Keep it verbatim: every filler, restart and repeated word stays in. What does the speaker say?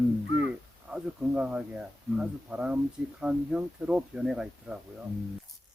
잎이 아주 건강하게 음. 아주 바람직한 형태로 변해가 있더라고요. 음.